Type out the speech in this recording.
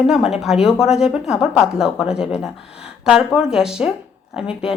না, মানে ভারীও করা যাবে না, আবার পাতলাও করা যাবে না। তারপর গ্যাসে আমি প্যান।